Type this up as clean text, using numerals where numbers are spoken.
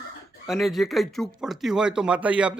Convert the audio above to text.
અને જે કંઈ ચૂક પડતી હોય તો માતાજી આપને.